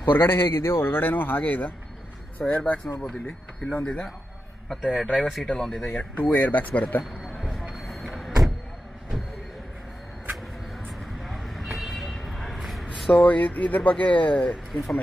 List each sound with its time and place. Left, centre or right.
0.0 s a man's voice: left
3.0 s speech: centre
5.9 s speech: left
7.2 s a sound: centre
7.9 s vehicle: centre
11.2 s vehicle: centre
13.1 s speech: left
14.7 s speech: centre